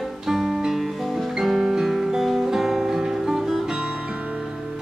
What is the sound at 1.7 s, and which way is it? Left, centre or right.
Music, centre.